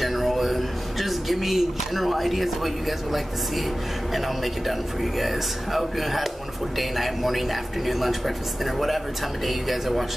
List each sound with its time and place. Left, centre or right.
0.0 s speech: centre
4.6 s speech: centre